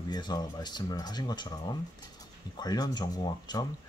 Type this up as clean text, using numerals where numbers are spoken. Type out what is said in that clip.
위에서 말씀을 하신 것처럼 이 관련 전공학점